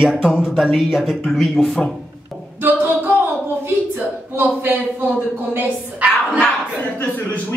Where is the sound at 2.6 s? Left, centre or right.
Right.